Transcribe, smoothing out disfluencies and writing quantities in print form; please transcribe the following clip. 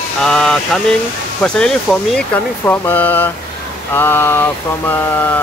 Coming personally for me, coming from a